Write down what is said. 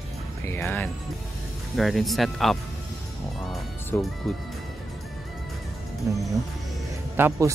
Ayan. Garden setup. Wow, so good. Tignan nyo. Tapos,